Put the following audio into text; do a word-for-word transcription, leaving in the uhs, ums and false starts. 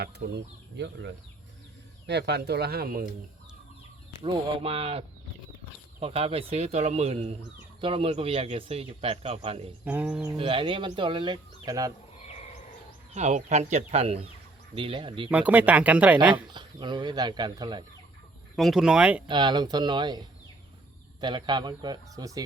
ดทุนเยอะเลย แม่พันธุ์ตัวละห้าหมื่นลูกออกมาพ่อค้าไปซื้อตัวละหมื่นตัวละหมื่นก็ไม่อยากจะซื้ออยู่แปดเก้าพันเอง อ๋อ เอออันนี้มันตัวเล็กๆขนาดห้าหกพันเจ็ดพันดีแล้วดีกว่า มันก็ไม่ต่างกันเท่าไหร่นะ ครับมันไม่ต่างกันเท่าไหร่ ลงทุนน้อย อ่าลงทุนน้อย แต่ราคามันก็สูสี